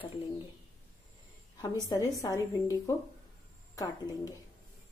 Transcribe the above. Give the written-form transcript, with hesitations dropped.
कर लेंगे। हम इस तरह सारी भिंडी को काट लेंगे।